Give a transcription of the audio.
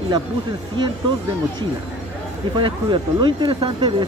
Y la puso en cientos de mochilas. Y fue descubierto. Lo interesante de